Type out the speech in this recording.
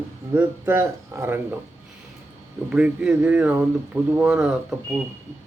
நிறுத்த அரங்கம். இப்படி இருக்கு. இதுலேயும் நான் வந்து பொதுவான அத்தப்பூ.